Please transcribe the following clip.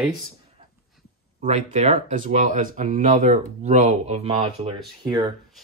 Right there, as well as another row of modulars here.